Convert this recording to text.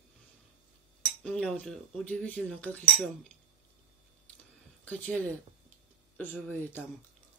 Мне вот удивительно, как еще качели живые там.